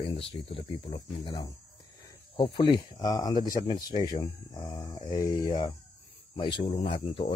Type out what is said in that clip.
Industry to the people of Mindanao. Hopefully, under this administration, ay maisulong natin to.